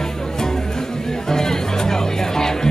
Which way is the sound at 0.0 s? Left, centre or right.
Centre.